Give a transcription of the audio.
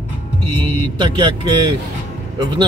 I tak jak w